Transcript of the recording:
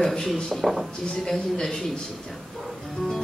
有讯息，及时更新的讯息这样。